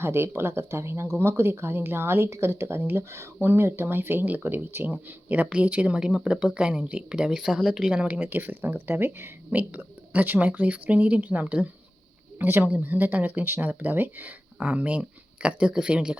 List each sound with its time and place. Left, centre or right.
0.0 s speech: right
8.3 s speech: right
12.4 s speech: right; by 16.1 s centre